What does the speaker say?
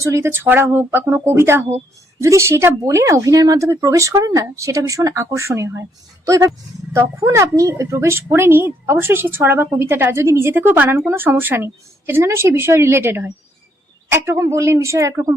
প্রচলিত ছড়া হোক বা কোনো কবিতা হোক, যদি সেটা বলে না অভিনয়ের মাধ্যমে প্রবেশ করেন না, সেটা ভীষণ আকর্ষণীয় হয়। তো এবার তখন আপনি ওই প্রবেশ করে নিয়ে অবশ্যই সেই ছড়া বা কবিতাটা যদি নিজে থেকেও বানান কোনো সমস্যা নেই, সেটা যেন সেই বিষয় রিলেটেড হয়। একরকম বললেন বিষয় একরকম।